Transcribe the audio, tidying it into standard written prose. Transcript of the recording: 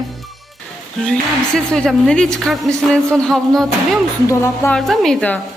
Rüya, bir şey söyleyeceğim. Nereye çıkartmışsın en son havlunu, hatırlıyor musun? Dolaplarda mıydı?